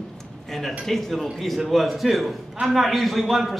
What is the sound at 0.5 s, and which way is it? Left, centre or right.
A man's voice, centre.